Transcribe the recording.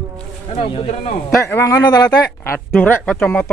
Tek, emang ngono ta, Tek? Aduh rek, kacamata.